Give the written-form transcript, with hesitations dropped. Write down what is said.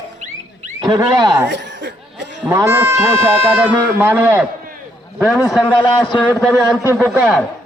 खेगवा, मानस sports academy Manwat. दोन्ही संघाला शेवटचा आणि अंतिम पुकार.